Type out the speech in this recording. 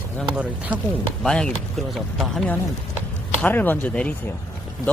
자전거를 타고 만약에 미끄러졌다 하면은 발을 먼저 내리세요.